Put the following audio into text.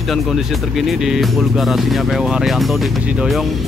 Dan kondisi terkini di pool garasinya PO Haryanto divisi Doyong.